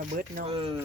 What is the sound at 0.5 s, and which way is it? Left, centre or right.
Speech, right.